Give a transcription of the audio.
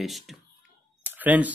Friends.